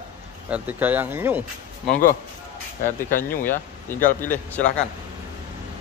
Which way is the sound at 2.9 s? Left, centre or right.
Left.